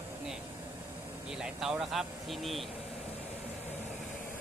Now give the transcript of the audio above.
นี่ มีหลายเตานะครับที่นี่